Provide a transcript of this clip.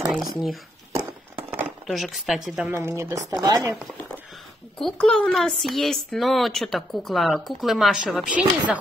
Из них. Тоже, кстати, давно мы не доставали. Кукла у нас есть, но что-то куклы Маши вообще не заходят.